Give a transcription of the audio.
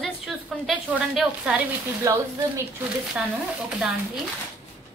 చూసుకుంటే చూడండి ఒకసారి వీటి బ్లౌజ్ మీకు చూపిస్తాను ఒక దాన్ని.